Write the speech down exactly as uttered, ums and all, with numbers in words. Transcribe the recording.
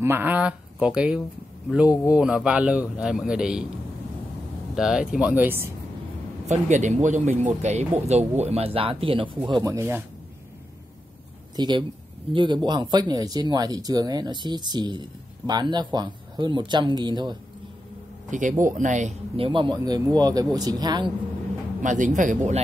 Mã có cái logo nó Valer đây, mọi người để ý. Đấy, thì mọi người phân biệt để mua cho mình một cái bộ dầu gội mà giá tiền nó phù hợp mọi người nha. Thì cái như cái bộ hàng fake này ở trên ngoài thị trường ấy, nó chỉ, chỉ bán ra khoảng hơn một trăm nghìn thôi. Thì cái bộ này nếu mà mọi người mua cái bộ chính hãng mà dính phải cái bộ này.